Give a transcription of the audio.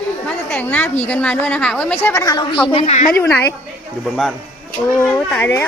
น่าจะแต่งหน้าผีกันมาด้วยนะคะโอ้ยไม่ใช่วันฮาโลวีนนะคะ มันอยู่ไหน อยู่บนบ้าน โอ้ตายแล้ว